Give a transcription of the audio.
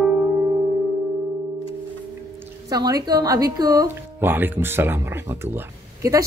Assalamualaikum, Abiku. Waalaikumsalam warahmatullah. Kita